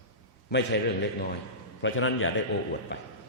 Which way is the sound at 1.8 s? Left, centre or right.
Left.